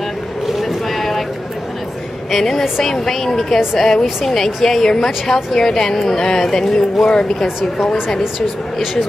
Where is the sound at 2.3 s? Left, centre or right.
Centre.